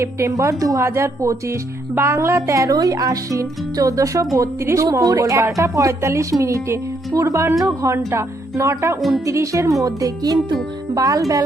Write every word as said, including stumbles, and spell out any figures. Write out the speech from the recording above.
September দু হাজার পঁচিশ, বাংলা তেরোই আশ্বিন চোদ্দোশো বত্রিশ, মঙ্গলবার, একটা পঁয়তাল্লিশ মিনিটে, পূর্বাহ্ন ঘন্টা নটা উনত্রিশের মধ্যে, কিন্তু বালবেলা।